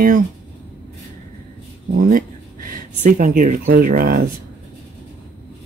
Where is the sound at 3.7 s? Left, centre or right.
Right.